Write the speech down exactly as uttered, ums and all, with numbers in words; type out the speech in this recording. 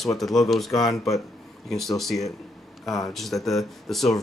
What the logo's gone, but you can still see it. Uh, just that the, the silver.